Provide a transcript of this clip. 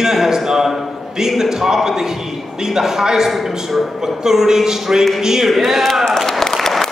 Has done, being the top of the heap, being the highest producer for 30 straight years. Yeah.